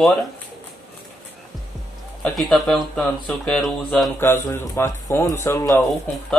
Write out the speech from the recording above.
Agora, aqui está perguntando se eu quero usar, no caso, o smartphone, o celular ou o computador.